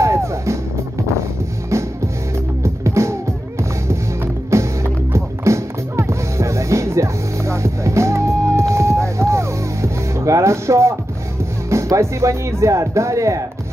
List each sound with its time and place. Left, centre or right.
0.0 s music: right
2.6 s music: right
4.5 s music: right
11.7 s speech: right